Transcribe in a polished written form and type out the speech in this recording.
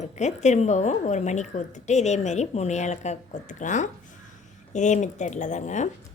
இருக்குது. திரும்பவும் ஒரு மணி கோத்துட்டு இதேமாரி 3 ஏலக்காய் கோத்துக்கலாம். இதே மெத்தடில் தாங்க.